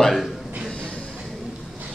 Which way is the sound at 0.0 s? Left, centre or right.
Centre.